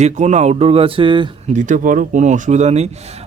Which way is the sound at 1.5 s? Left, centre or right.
Right.